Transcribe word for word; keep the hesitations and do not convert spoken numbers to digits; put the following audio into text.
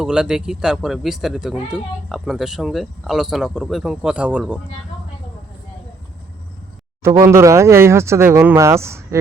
ওগুলা দেখি, তারপরে বিস্তারিত কিন্তু আপনাদের সঙ্গে আলোচনা করব এবং কথা বলবো। তো বন্ধুরা, এই হচ্ছে দেখুন মাছ।